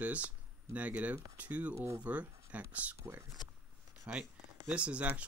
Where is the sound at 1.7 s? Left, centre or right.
Right.